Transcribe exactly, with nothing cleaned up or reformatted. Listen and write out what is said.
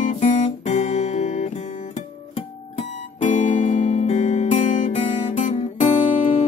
(no speech)